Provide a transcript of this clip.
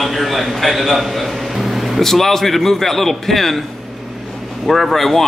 Here that I can tighten it up with. This allows me to move that little pin wherever I want.